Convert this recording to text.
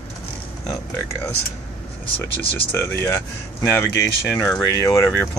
Oh, there it goes. So it switches just to the navigation or radio, whatever you're playing.